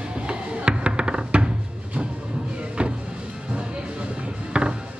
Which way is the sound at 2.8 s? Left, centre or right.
Right.